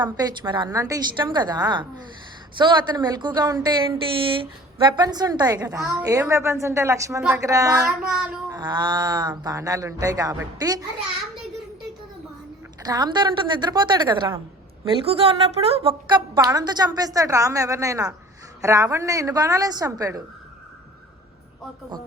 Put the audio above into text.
చంపేయచ్చు. మరి అన్న అంటే ఇష్టం కదా. సో అతను మెలకుగా ఉంటే ఏంటి, వెపన్స్ ఉంటాయి కదా. ఏం వెపన్స్ ఉంటాయి లక్ష్మణ్ దగ్గర? బాణాలు. బాణాలు ఉంటాయి కాబట్టి. రామ్ దగ్గర ఉంటాయి కదా బాణాలు. రామ్ దగ్గర ఉంటుంది, నిద్రపోతాడు కదా రామ్. మెలకుగా ఉన్నప్పుడు ఒక్క బాణంతో చంపేస్తాడు రామ్ ఎవరినైనా. రావణ్ణి ఎన్ని బాణాలు వేసి చంపాడు? ఒక.